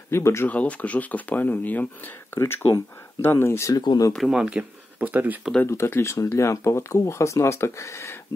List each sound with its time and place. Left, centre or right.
0.1 s speech: left
0.5 s speech: centre; by 3.7 s left
3.7 s speech: left
4.3 s speech: centre
5.6 s speech: left